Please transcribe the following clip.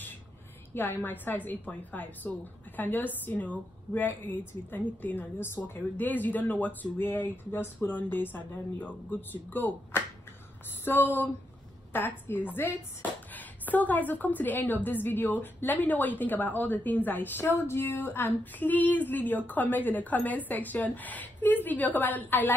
Yeah, in my size 8.5, so I can just, you know, wear it with anything and just walk away. Days you don't know what to wear, you can just put on this and then you're good to go. So that is it. So guys, we've come to the end of this video. Let me know what you think about all the things I showed you, and please leave your comment in the comment section. Please leave your comment. I like.